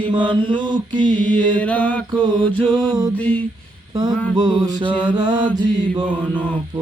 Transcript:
লুকিয়ে রাখো যদি, থাকবো সারা জীবন।